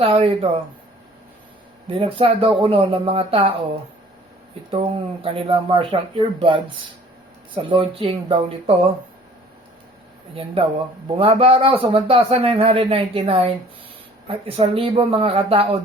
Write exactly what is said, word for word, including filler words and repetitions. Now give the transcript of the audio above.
Tao rito, dinagsa daw kuno ng mga tao itong kanilang Marshall earbuds sa launching daw nito. Ayan daw, oh. Bumaba raw sa one thousand nine hundred ninety-nine at isang libo mga katao.